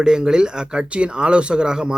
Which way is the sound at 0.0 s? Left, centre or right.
Centre.